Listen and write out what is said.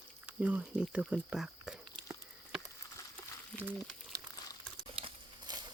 โอ้ยนี่ตัวเพิ่นปัก นี่